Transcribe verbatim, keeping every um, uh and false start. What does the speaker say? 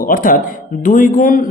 অর্থাৎ দুই গুণ।